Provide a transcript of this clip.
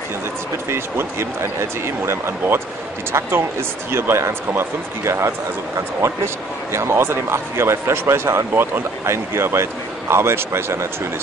64-Bit fähig und eben ein LTE-Modem an Bord. Die Taktung ist hier bei 1,5 GHz, also ganz ordentlich. Wir haben außerdem 8 GB Flash-Speicher an Bord und 1 GB Arbeitsspeicher natürlich.